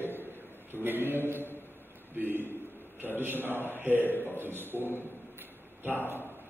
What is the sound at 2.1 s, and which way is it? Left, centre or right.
A man's voice, right.